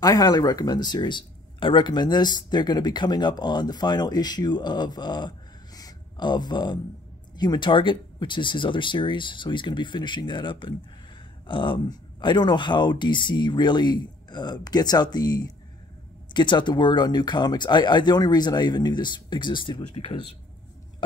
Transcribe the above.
I highly recommend the series. I recommend this. They're going to be coming up on the final issue of Human Target, which is his other series. So he's going to be finishing that up. And I don't know how DC really gets out the word on new comics. The only reason I even knew this existed was because